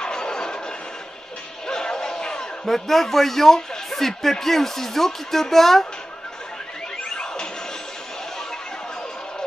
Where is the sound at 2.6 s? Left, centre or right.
Centre.